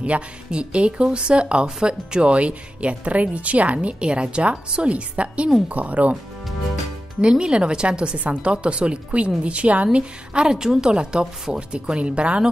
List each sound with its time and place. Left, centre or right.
0.0 s speech: right
7.2 s speech: right